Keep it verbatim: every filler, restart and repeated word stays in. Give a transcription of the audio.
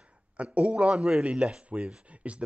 And all I'm really left with is the